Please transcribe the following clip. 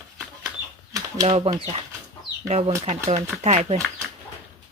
รอเบิ่งซะ รอเบิ่งขั้นตอนสุดท้ายเพิ่น